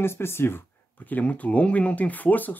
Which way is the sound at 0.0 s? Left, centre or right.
Left.